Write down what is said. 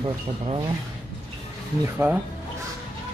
Берта Браво. Меха.